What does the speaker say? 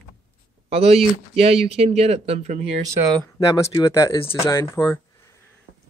Although you can get at them from here, so that must be what that is designed for.